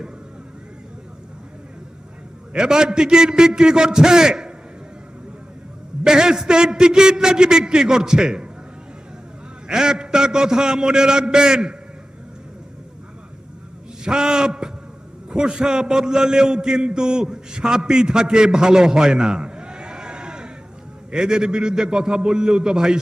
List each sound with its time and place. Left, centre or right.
2.5 s a man's voice: centre
6.0 s a man's voice: centre
9.6 s a man's voice: centre
14.0 s a sound: centre
15.3 s a man's voice: centre